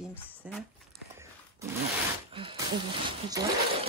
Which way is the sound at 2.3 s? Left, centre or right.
Centre.